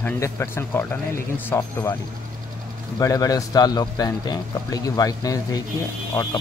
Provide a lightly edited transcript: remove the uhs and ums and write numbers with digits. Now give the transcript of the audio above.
100% cotton है, लेकिन soft वाली। बड़े बड़े उस्ताद लोग पहनते हैं। कपड़े की वाइटनेस देखिए और।